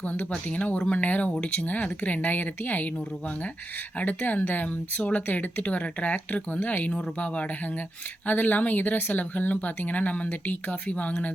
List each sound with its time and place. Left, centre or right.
0.0 s speech: left
3.9 s speech: left